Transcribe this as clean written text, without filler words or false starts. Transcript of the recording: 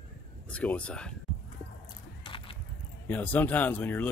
Let's go inside. You know, sometimes when you're